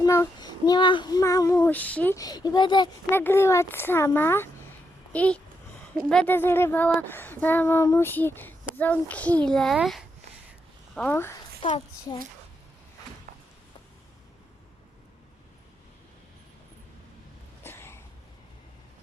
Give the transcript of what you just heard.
No, nie ma mamusi i będę nagrywać sama i będę zrywała na mamusi zonkile. O, patrzcie.